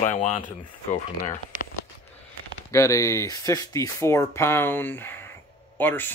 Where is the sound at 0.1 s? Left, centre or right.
Left.